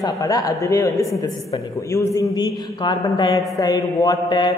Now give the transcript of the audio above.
சாப்பாடை அதுவே வந்து சிந்தசிஸ் பண்ணிக்கும் using the carbon dioxide, water.